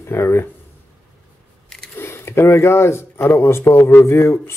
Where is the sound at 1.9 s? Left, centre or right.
Left.